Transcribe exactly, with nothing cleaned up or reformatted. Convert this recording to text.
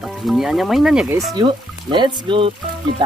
Tapi ini hanya mainan ya guys. Yuk, let's go. Kita